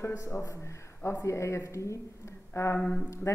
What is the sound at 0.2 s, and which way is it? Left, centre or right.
A woman's voice, left.